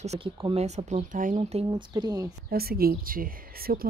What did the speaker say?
Que começa a plantar e não tem muita experiência. É o seguinte, se eu